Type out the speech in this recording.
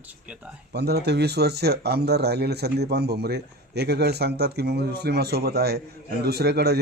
शक्यता आहे. 15 ते 20 वर्ष आमदार राहिलेले संदीपान भुमरे एकीकडे सांगतात की मी मुस्लिमासोबत आहे आणि दुसरीकडे.